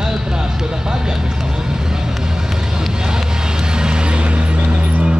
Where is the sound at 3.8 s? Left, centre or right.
Right.